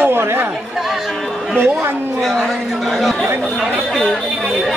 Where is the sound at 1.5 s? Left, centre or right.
Right.